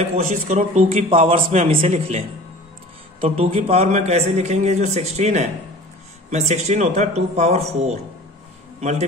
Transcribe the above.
कोशिश करो 2 की पावर्स में हम इसे लिख लें। तो 2 की पावर में कैसे लिखेंगे, जो 16 है, मैं 16 होता है 2 पावर 4।